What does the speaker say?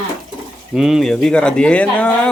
Heavy ಖಾರ ಅದೇನೋ.